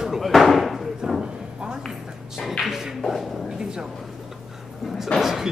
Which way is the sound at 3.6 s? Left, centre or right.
Right.